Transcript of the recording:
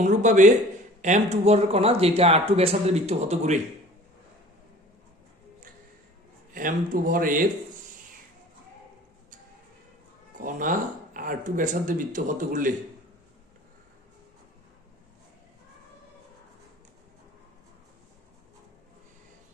অনুরূপভাবে M2 ভরের কণা যেটা R2 ব্যাসার্ধের বৃত্তপথ ঘুরে, M2 ভরের কণা R2 ব্যাসার্ধে বৃত্তপথ ঘুরলে।